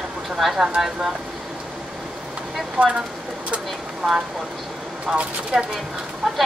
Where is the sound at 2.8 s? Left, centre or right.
Right.